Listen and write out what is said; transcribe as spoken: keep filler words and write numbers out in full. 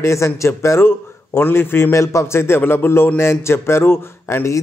Days అని చెప్పారు. Only female pups అయితే అవైలబుల్లో ఉన్నాయని చెప్పారు. అండ్ ఈ.